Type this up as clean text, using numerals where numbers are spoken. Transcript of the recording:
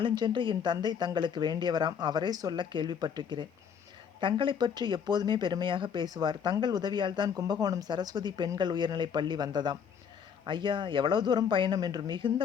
காலஞ்சென்ற என் தந்தை தங்களுக்கு வேண்டியவராம். அவரே சொல்ல கேள்விப்பட்டிருக்கிறேன். தங்களை பற்றி எப்போதுமே பெருமையாக பேசுவார். தங்கள் உதவியால் தான் கும்பகோணம் சரஸ்வதி பெண்கள் உயர்நிலைப் பள்ளி வந்ததாம். ஐயா, எவ்வளவு தூரம் பயணம் என்று மிகுந்த